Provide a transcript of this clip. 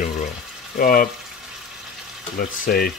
Row. Let's say